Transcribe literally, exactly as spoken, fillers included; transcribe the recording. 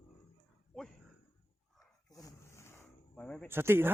ไหวไหมพี่ สตินะ